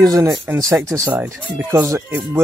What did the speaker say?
Use an insecticide because it will.